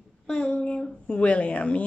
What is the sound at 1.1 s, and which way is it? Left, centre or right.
Speech, left.